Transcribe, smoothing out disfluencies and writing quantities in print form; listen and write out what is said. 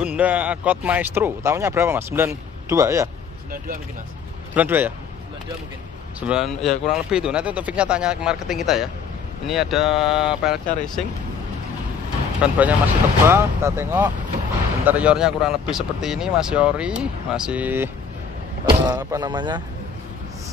Honda Accord Maestro, tahunnya berapa, Mas? 92 ya? 92 mungkin, Mas. 92 ya? 92 mungkin. 9 ya, kurang lebih itu. Nanti untuk fixnya tanya ke marketing kita ya. Ini ada peleknya racing. Ban-bannya masih tebal, kita tengok interiornya kurang lebih seperti ini, masih ori, masih apa namanya?